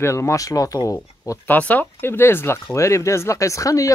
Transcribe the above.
بين الماشلوط والطاسه يبدا يزلق، وغير يبدا يزلق يسخن. هي.